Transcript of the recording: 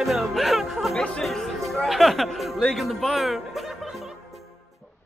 Make sure you subscribe. Link in the bio.